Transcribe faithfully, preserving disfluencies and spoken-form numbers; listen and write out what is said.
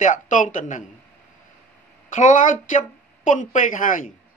តាក់ទងទៅនឹងខ្លោចចិត្តពុនពេកហើយ។